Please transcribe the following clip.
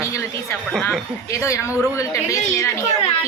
நீங்களும் டீ சாப்பிடலாம். ஏதோ நம்ம உறவுகள்கிட்ட பேசலைன்னா நீங்கள் ரொம்ப.